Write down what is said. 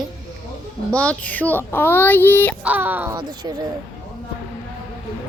Batshuayi, aa, dışarı.